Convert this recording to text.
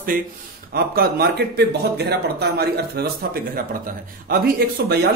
पे, आपका मार्केट पे बहुत गहरा पड़ता है, हमारी अर्थव्यवस्था पे गहरा पड़ता है। अभी 142।